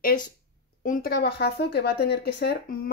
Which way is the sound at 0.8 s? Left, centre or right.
Left.